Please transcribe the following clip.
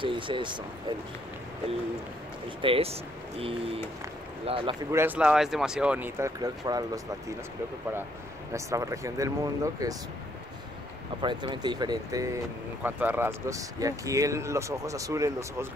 Se dice esto, el test, y la figura eslava es demasiado bonita, creo que para los latinos, creo que para nuestra región del mundo, que es aparentemente diferente en cuanto a rasgos. Y aquí los ojos azules, los ojos.